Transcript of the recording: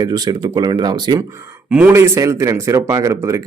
Juice எடுத்துக்கொள்ள வேண்டியது அவசியம். மூளை செயல்திறன் சிறப்பாக இருப்பதற்கு.